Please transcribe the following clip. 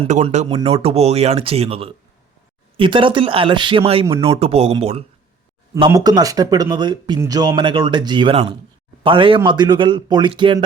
കണ്ടുകൊണ്ട് മുന്നോട്ടു പോവുകയാണ് ചെയ്യുന്നത്. ഇത്തരത്തിൽ അലക്ഷ്യമായി മുന്നോട്ടു പോകുമ്പോൾ നമുക്ക് നഷ്ടപ്പെടുന്നത് പിഞ്ചോമനകളുടെ ജീവനാണ്. പഴയ മതിലുകൾ പൊളിക്കേണ്ട.